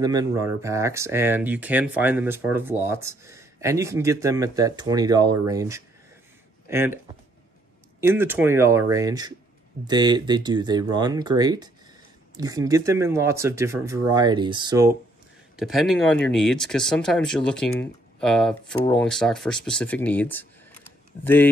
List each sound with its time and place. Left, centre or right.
0.0 s speech: centre
8.0 s speech: centre
15.5 s speech: centre